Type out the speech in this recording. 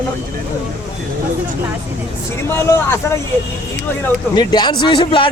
సినిమాలో అసలు హీరోయిన్ అవుతుంది. నీ డ్యాన్స్ చూసి ప్లాట్.